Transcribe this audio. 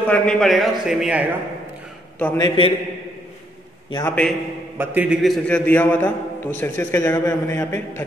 फर्क नहीं पड़ेगा, सेम ही आएगा। तो हमने फिर यहाँ पे 32 डिग्री सेल्सियस दिया हुआ था, तो सेल्सियस के जगह पे हमने यहाँ पे।